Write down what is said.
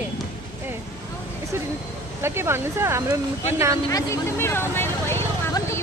ए यसरी ल के भन्नु छ हाम्रो के नाम? आज एकदमै रमाइलो भयो।